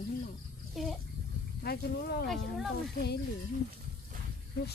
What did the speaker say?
Ai cái lúa lo là cái lử.